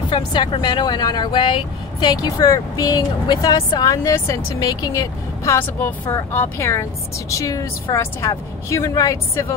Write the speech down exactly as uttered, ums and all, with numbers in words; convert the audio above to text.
From Sacramento and on our way. Thank you for being with us on this and to making it possible for all parents to choose, for us to have human rights, civil.